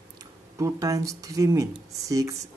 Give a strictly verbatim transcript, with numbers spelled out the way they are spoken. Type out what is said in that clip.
two times three mean six.